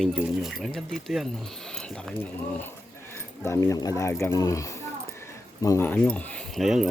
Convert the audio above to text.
Junior. Hanggang dito yan, no. Laki ng ano. Dami niyang alagang mga ano. Ngayon,